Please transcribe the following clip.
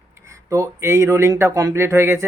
তো এই রোলিংটা কমপ্লিট হয়ে গেছে।